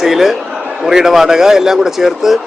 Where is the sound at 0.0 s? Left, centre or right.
Centre.